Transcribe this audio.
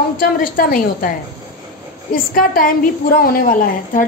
Term रिश्ता नहीं होता है। इसका टाइम भी पूरा होने वाला है।